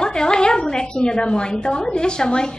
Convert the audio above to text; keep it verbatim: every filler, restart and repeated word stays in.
Ela é a bonequinha da mãe, então ela deixa a mãe.